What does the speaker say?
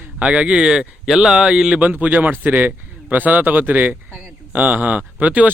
ಹಾಗಾಗಿ ಎಲ್ಲ ಇಲ್ಲಿ ಬಂದು ಪೂಜೆ ಮಾಡಿಸ್ತೀರಿ, ಪ್ರಸಾದ ತಗೋತೀರಿ. ಹಾಂ ಹಾಂ ಪ್ರತಿ ವರ್ಷ.